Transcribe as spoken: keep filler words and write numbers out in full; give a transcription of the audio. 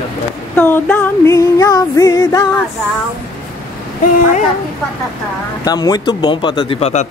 Toda a minha vida. É. Patati patatá. Tá muito bom patati patatá.